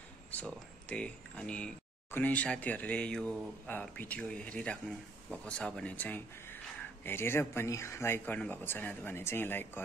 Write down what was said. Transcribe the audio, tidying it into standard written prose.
सो त्यही। अनि कुनै साथीहरूले यो भिडियो हेरिराख्नु भएको छ भने चाहिँ, हेरेर पनि लाइक गर्नुभएको छैन भने चाहिँ लाइक।